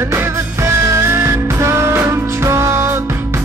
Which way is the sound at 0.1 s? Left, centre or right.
Right.